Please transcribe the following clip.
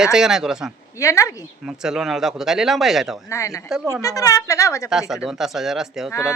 यायचंय का नाही तुला सांग? येणार की. मग चल, लोणावळा दाखवतो. काय लय लांब आहे काय तवा? नाही. इथं लोणावळा. इथं तर आहे आपल्या गावाच्या पलीकडं. तासा 2 तासाच्या रस्त्यावर तुला.